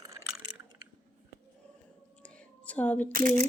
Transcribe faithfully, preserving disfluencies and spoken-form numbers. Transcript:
Sabitleyin.